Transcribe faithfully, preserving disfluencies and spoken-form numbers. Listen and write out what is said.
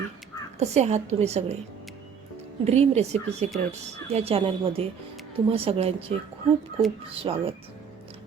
कसे आहात तुम्ही सगळे? Dream recipe secrets या चॅनलमध्ये तुम्हा सगळ्यांचे खूप खूप स्वागत.